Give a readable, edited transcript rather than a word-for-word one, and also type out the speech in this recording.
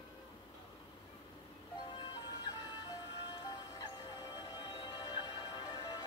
(no speech)